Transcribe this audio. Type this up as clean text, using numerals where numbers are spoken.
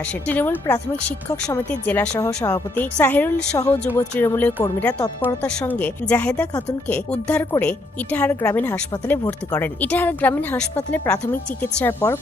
আসেন। তৃণমূল প্রাথমিক শিক্ষক সমিতির জেলা সহ সভাপতি সাহেরুল সহ যুব তৃণমূলের কর্মীরা তৎপরতার সঙ্গে জাহেদা খাতুনকে উদ্ধার করে ইটাহার গ্রামীণ হাসপাতালে ভর্তি করেন। ইটাহার গ্রামীণ হাসপাতালে প্রাথমিক চিকিৎসার পর